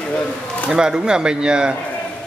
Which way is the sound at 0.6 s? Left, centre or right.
Centre.